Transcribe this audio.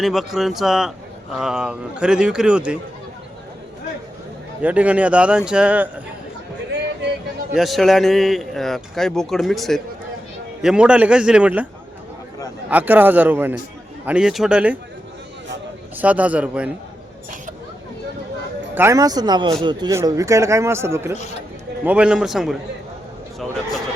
आणि बकऱ्यांचा खरेदी विक्री होते या ठिकाणी. या दादांच्या या शेळ्या आणि काही बोकड मिक्स आहेत. हे मोठाले कसे दिले म्हटलं? 11,000 रुपयाने. आणि हे छोटाले 7,000 रुपयाने. काय मग असतात ना बाबा तुझ्याकडं विकायला? काय मग असतात बकरं? मोबाईल नंबर सांग बरं. 74.